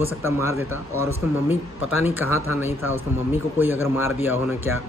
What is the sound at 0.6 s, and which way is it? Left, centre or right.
Speech, left.